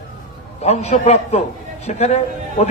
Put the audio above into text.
ধ্বংসপ্রাপ্ত, সেখানে।